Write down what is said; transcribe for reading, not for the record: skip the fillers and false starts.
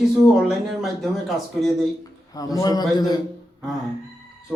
কিছু অনলাইনের মাধ্যমে কাজ করিয়ে দেই হ্যাঁ, মোবাইল মাধ্যমে। হ্যাঁ।